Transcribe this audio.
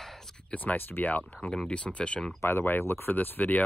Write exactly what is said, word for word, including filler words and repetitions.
It's, it's nice to be out. I'm gonna do some fishing. By the way, look for this video.